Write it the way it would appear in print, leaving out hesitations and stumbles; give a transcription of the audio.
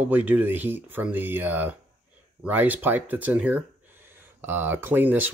Probably due to the heat from the risepipe that's in here. Clean this